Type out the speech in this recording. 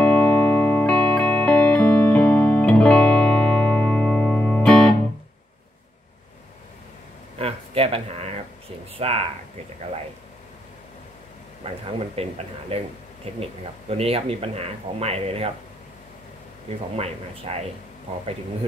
แก้ปัญหาครับเสียงซ่าเกิดจากอะไร บางครั้งมันเป็นปัญหาเรื่องเทคนิคนะครับ ตัวนี้ครับมีปัญหาของใหม่เลยนะครับ คือของใหม่มาใช้พอไปถึงมือ